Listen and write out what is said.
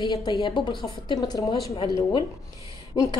هي طيابه بالخف طيب، ما ترموهاش مع الأول.